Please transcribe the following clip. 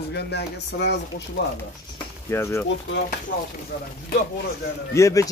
Ozgandan keyin sразу qo'shiladi. Gap yo'q. O't qo'yib qolishini qarang. Juda xo'ra jonivor. Yeb.